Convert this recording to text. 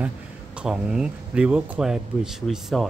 ของ River Kwai Beach Resort.